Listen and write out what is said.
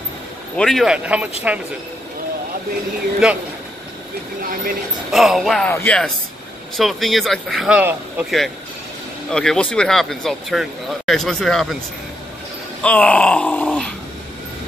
What are you at? How much time is it? I've been here No. 59 minutes. Oh, wow, yes. So the thing is, okay. Okay, we'll see what happens. I'll turn. Okay, so let's see what happens. Oh!